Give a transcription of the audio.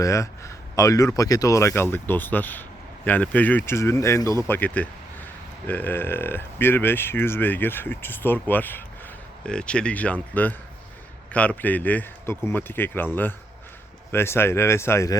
Liraya. Allure paketi olarak aldık dostlar. Yani Peugeot 301'in en dolu paketi. 1.5 100 beygir, 300 tork var. Çelik jantlı, CarPlay'li, dokunmatik ekranlı vesaire vesaire.